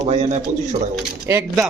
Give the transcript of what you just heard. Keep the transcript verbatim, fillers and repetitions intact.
ভাই এনে পঁচিশশো টাকা পড়বে। একদম।